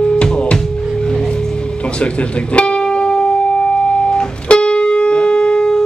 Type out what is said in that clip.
De sökte helt enkelt.